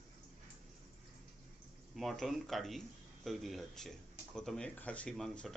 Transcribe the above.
Mutton curry তৈরি হচ্ছে। প্রথমে খাসির মাংসটা।